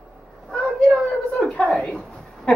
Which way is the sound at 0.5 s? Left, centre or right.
Centre.